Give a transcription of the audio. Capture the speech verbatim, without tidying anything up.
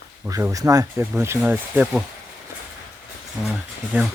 Вже весна, якби починається тепло. О, йдемо.